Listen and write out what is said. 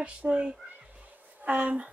Especially